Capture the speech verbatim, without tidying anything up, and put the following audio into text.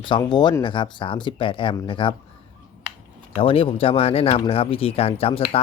สอง โวลต์นะครับ สามสิบแปด แอมป์นะครับ เดี๋ยววันนี้ผมจะมาแนะนำนะครับวิธีการ jump start.